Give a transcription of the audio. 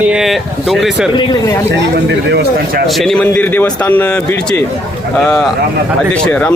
Dongre sir, Shani मंदिर देवस्थानचे. शनी मंदिर देवस्थान बीडचे अध्यक्ष.